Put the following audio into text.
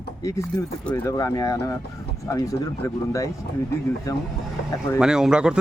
এই কিছুদিন ভিতরে করে যাবো। আমি সৌদি আরব থেকে ঘুরুন দাই, আমি 2 দিন যাবো। তারপরে মানে ওমরা করতে।